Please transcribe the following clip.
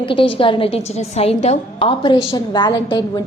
వెంకటేష్ గారు నటించిన Saindhav, operation Valentine వంటి.